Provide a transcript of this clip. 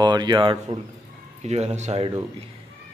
और ये 8 फुट की जो है ना साइड होगी।